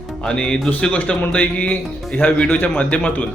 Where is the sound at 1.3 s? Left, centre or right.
Left.